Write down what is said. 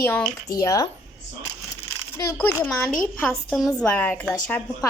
Young diyor. Burada kocaman bir pastamız var arkadaşlar. Bu